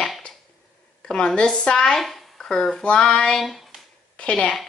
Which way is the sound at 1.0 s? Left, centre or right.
Centre.